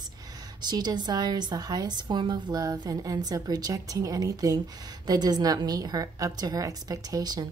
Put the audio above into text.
She desires the highest form of love and ends up rejecting anything that does not meet her up to her expectation.